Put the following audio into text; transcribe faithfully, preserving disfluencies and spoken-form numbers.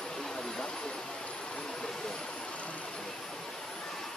Un ayudante, un.